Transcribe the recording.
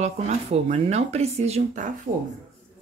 Coloco na forma, não precisa juntar a forma.